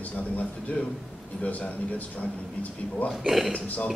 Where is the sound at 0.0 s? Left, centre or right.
Left.